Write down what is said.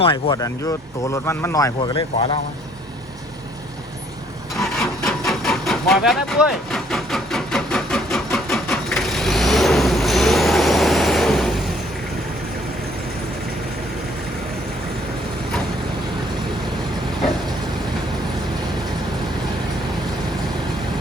น้อยโพดอันอยู่ตัวรถมันน้อยโพดก็เลยขอเรามา หมอแบบนั้นปุ้ย